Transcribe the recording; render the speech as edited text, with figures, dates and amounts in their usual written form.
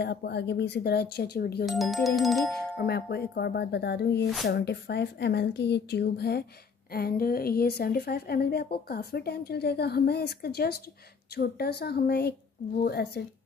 आपको आगे भी इसी तरह अच्छी अच्छी वीडियोस मिलती रहेंगी। और मैं आपको एक और बात बता दूं, ये 75 ml की ये ट्यूब है एंड ये 75 ml भी आपको काफ़ी टाइम चल जाएगा। हमें इसका जस्ट छोटा सा हमें एक वो ऐसे।